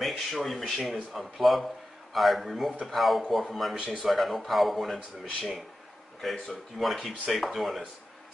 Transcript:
Make sure your machine is unplugged. I removed the power cord from my machine so I got no power going into the machine. Okay, so you want to keep safe doing this.